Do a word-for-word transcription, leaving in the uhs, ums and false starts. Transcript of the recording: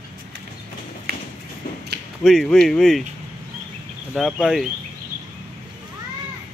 Wih, wih, wih. Ada apa ini?